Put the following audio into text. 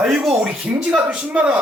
아이고, 우리 김지가 또 10만원.